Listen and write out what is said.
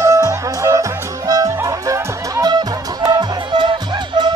(no speech)